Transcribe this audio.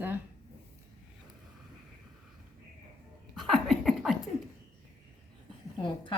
I mean, I did. Well,